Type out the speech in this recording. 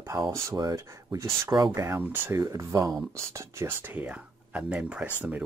Password, we just scroll down to advanced just here and then press the middle.